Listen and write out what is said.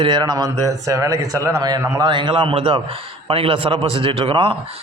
நம்ம வந்து வேலைக்கு செல்ல நம்மளால் எங்களால் முடிஞ்ச பணிகளை சிறப்பாக செஞ்சிட்ருக்கிறோம்.